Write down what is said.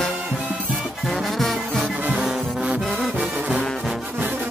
(no speech)